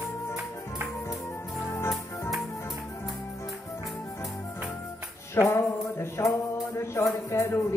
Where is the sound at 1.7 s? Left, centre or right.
Left.